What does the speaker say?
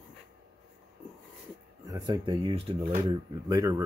I think they used in the later